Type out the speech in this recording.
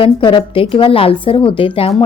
करपते किंवा लालसर होते, त्यामुळे.